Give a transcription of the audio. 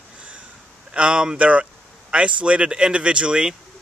They're isolated individually.